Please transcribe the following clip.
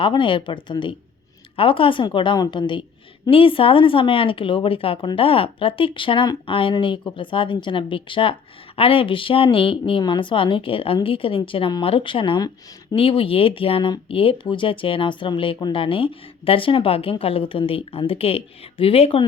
భావన ఏర్పడుతుంది. అవకాశం కూడా ఉంటుంది. నీ సాధన సమయానికి లోబడి కాకుండా ప్రతి క్షణం ఆయన నీకు ప్రసాదించిన భిక్ష అనే విషయాన్ని నీ మనసు అంగీకరించిన మరుక్షణం నీవు ఏ ధ్యానం, ఏ పూజ చేయనవసరం లేకుండానే దర్శన భాగ్యం కలుగుతుంది. అందుకే వివేకానంద.